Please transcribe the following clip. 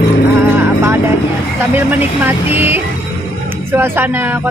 Apa adanya, sambil menikmati suasana.